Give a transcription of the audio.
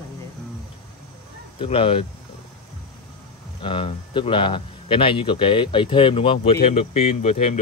Tức là cái này như kiểu cái ấy thêm đúng không? Vừa thêm được pin, vừa thêm.